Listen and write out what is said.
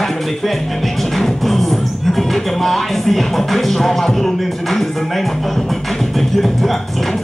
They fed and they chalupas. You can look in my eye and see I'm a picture. All my little ninja need is a name, a photo and picture to get it done. So don't.